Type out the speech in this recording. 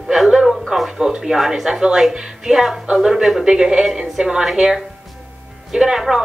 A little uncomfortable, to be honest. I feel like if you have a little bit of a bigger head and the same amount of hair, you're gonna have problems.